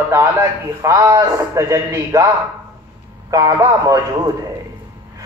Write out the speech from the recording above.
तआला की ख़ास तजल्ली गाह काबा मौजूद है।